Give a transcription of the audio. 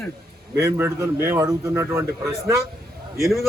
మేము అడుగుతున్నటువంటి ప్రశ్న 8.